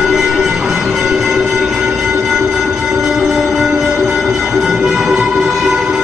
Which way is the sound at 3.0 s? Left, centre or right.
Centre.